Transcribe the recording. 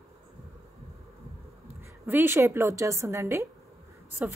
వి షేప్లో వచ్చేస్తుందండి. సో.